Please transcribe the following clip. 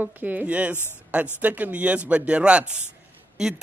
Yes, it's taken years, but the rats eat.